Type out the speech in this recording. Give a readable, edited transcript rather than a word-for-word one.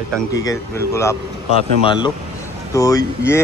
टंकी के बिल्कुल आप पास में मान लो। तो ये।